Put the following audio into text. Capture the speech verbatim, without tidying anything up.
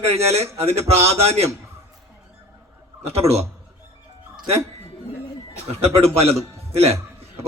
കഴിഞ്ഞാൽ അതിന്റെ പ്രാധാന്യം നഷ്ടപ്പെടുവാ? ഏ, നഷ്ടപ്പെടും പലതും, ഇല്ലേ? അപ്പൊ.